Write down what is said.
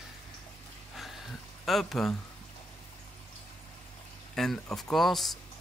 Up. And of course,